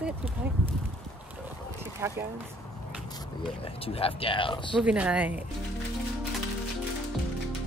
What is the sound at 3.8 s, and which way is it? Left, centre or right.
Speech, centre.